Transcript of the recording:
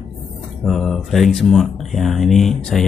Flaring semua ya. Ini saya.